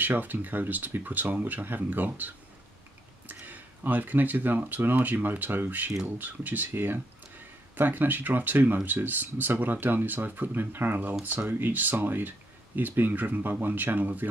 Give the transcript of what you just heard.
Shaft encoders to be put on, which I haven't got. I've connected them up to an Ardumoto shield, which is here. That can actually drive two motors, so what I've done is I've put them in parallel, so each side is being driven by one channel of the